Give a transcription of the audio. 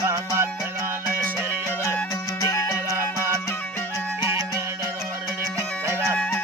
(no speech)